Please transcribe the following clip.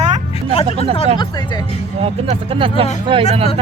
끝났어, 다 죽었어, 다 끝났어. 죽었어 이제. 어, 끝났어, 끝났어. 서아 일어났다.